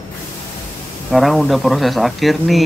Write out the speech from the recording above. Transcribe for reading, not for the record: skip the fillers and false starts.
Sekarang udah proses akhir nih.